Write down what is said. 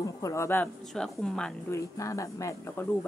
ขุมขนแล้วแบบช่วยคุมมันดูดิหน้าแบบ matte แล้วก็ดู